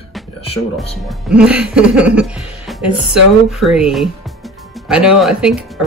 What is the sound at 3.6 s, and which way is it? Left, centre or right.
Speech, centre.